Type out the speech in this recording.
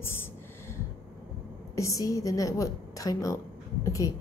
You see the network timeout. Okay.